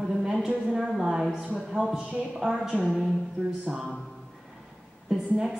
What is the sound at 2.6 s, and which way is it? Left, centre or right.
Speech, centre.